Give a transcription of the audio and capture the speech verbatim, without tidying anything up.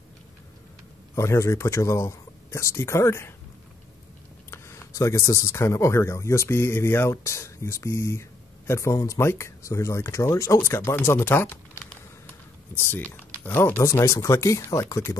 Oh, and here's where you put your little S D card. So I guess this is kind of, oh, here we go. U S B, A V out, U S B, headphones, mic. So here's all your controllers. Oh, it's got buttons on the top. Let's see. Oh, those are nice and clicky. I like clicky buttons.